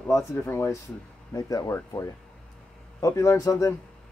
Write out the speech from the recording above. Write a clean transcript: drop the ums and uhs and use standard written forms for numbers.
Lots of different ways to make that work for you. Hope you learned something.